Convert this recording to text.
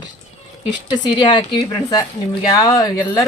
ಇಷ್ಟು ಸೀರೆ ಹಾಕಿವಿ ಫ್ರೆಂಡ್ಸ. ನಿಮ್ಗೆ ಯಾವ ಎಲ್ಲರೂ.